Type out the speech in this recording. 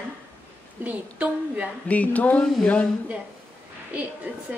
Li Dongyuan. Li Dongyuan. Yeah. It's